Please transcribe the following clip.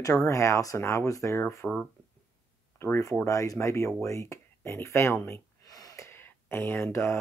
To her house, and I was there for 3 or 4 days, maybe a week, and he found me. And